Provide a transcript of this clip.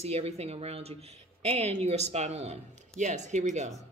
See everything around you. And you are spot on. Yes, here we go.